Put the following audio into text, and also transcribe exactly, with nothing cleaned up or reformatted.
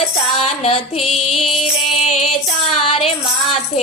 નથી રે, તારે માથે.